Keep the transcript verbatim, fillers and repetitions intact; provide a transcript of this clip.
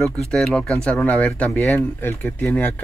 Creo que ustedes lo alcanzaron a ver también, el que tiene acá.